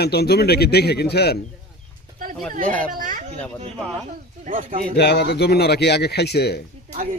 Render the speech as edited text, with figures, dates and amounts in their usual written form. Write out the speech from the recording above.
তখন জমিটা কি দেখে কিনছেন? আমার লেহা কিনা বাদে। জমি ওরা কি আগে খাইছে?